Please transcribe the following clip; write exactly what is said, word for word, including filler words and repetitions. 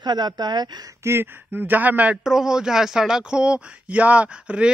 जाता है कि चाहे मेट्रो हो, चाहे सड़क हो या रेल।